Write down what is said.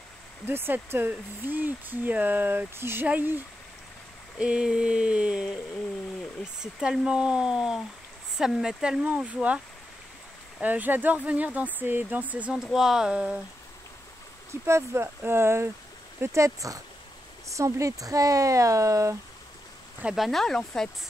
De cette vie qui jaillit. Et c'est tellement... Ça me met tellement en joie. J'adore venir dans ces endroits qui peuvent peut-être sembler très, très banals en fait.